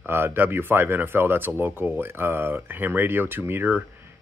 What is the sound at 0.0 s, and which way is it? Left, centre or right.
Speech, right.